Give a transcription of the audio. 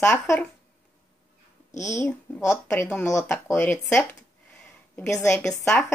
Сахар. И вот придумала такой рецепт. Безе без сахара.